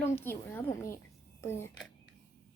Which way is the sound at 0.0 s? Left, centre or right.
Centre.